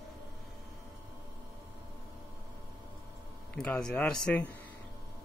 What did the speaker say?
Gaze arse.